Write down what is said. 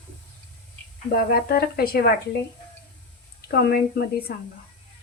बघा तर कसे वाटले, कमेंटमध्ये सांगा.